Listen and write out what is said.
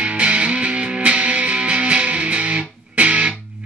(no speech)